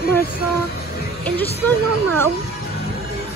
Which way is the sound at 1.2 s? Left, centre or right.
Centre.